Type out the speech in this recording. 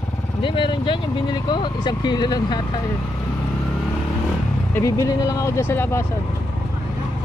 Hindi, meron dyan yung binili ko. 1 kilo lang yata eh. Eh, bibili na lang ako dyan sa labasan.